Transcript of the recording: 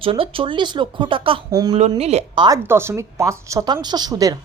জন্য 40 লক্ষ টাকা হোম লোন নিলে 8.5% সুদের।